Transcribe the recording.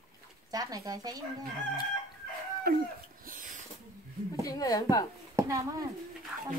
Chát này cái sẽ im thôi. Chính người em bảo. Nào mà.